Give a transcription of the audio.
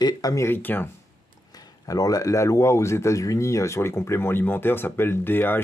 Et américain. Alors la loi aux États-Unis sur les compléments alimentaires s'appelle